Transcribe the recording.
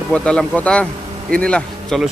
Buat dalam kota, inilah solusi.